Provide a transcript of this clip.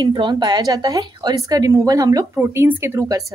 Intron पाया जाता है और इसका रिमूवल हम लोग प्रोटीन्स के थ्रू कर सकते।